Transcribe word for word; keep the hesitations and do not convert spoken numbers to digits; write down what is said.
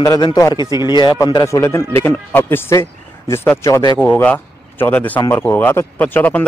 पंद्रह दिन तो हर किसी के लिए है, पंद्रह सोलह दिन, लेकिन अब इससे जिसका चौदह को होगा, चौदह दिसंबर को होगा, तो चौदह पंद्रह।